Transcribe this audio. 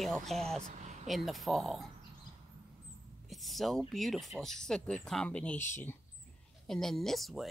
Has in the fall. It's so beautiful. It's just a good combination. And then this one.